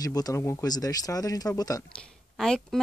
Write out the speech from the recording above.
Botando alguma coisa da estrada, a gente vai botando. Aí.